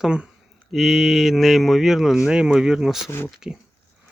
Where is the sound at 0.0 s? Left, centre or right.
Centre.